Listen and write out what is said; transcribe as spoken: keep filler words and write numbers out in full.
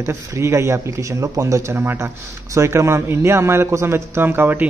అయితే ఫ్రీగా ఈ అప్లికేషన్లో పొందొచ్చు అనమాట. సో ఇక్కడ మనం ఇండియా అమ్మాయిల కోసం వెతుకుతున్నాం కాబట్టి.